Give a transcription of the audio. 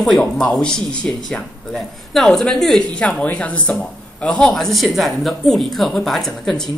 会有毛细现象，对不对？那我这边略提一下毛细现象是什么，而后还是现在你们的物理课会把它讲得更清。